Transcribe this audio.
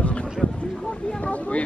Oui.